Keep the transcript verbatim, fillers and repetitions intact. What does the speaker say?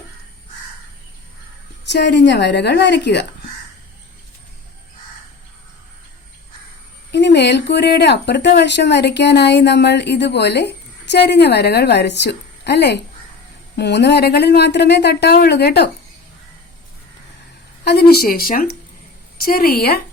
ചരിഞ്ഞ വരകൾ വരയ്ക്കുക. ഇനി മേൽക്കൂരയുടെ അപ്പുറത്തെ വശം വരയ്ക്കാനായി നമ്മൾ ഇതുപോലെ ചരിഞ്ഞ വരകൾ വരച്ചു അല്ലേ? മൂന്ന് വരകളിൽ മാത്രമേ തട്ടാവുള്ളൂ കേട്ടോ. അതിനുശേഷം ചെറിയ